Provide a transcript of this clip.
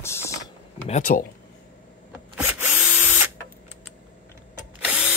Metal.